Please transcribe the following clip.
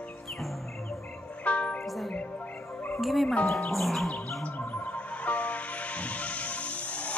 Zane, give me my dance.